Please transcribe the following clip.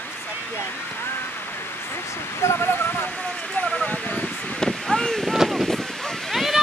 Yeah.